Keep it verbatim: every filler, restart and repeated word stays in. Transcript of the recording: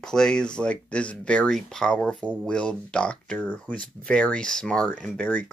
Plays like this very powerful willed doctor who's very smart and very